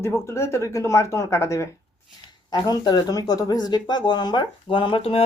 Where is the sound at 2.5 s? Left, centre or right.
Left.